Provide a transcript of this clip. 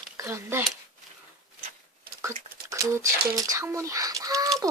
그런데 그 집에는 창문이 하나도